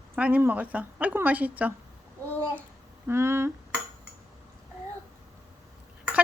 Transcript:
많이 먹었어. 아이고, 맛있어. 네. 음.